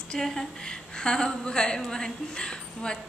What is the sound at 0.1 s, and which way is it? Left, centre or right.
A woman's voice, centre.